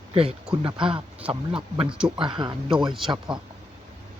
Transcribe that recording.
เกรดคุณภาพสำหรับบรรจุอาหารโดยเฉพาะ